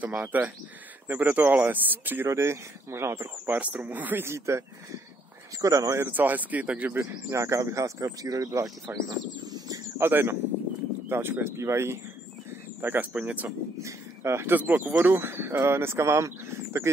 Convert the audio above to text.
To máte. Nebude to ale z přírody, možná trochu pár stromů uvidíte. Škoda, no, je docela hezký, takže by nějaká vycházka do přírody byla taky fajn, no. Ale to je jedno. Ptáčkové zpívají, tak aspoň něco. Dost bylo k úvodu. Dneska mám takový